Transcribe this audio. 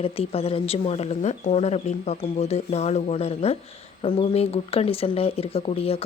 2015 மாடலுங்க. ஓனர் அப்படின்னு பார்க்கும்போது 4 ஓனருங்க. ரொம்பவுமே குட் கண்டிஷனில் இருக்கக்கூடிய.